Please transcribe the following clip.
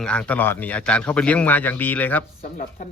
อ่างตลอดนี่อาจารย์เขาไปเลี้ยงมาอย่างดีเลยครับ สำหรับท่าน